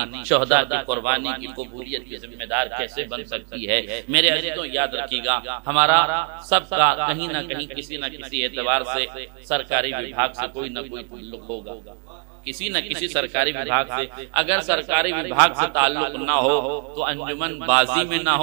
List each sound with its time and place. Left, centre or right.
0.0 s a man's voice: centre
12.4 s a man's voice: centre